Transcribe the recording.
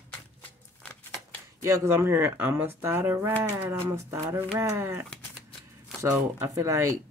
Yeah, because I'm here, I'ma start a ride, I'ma start a ride. So I feel like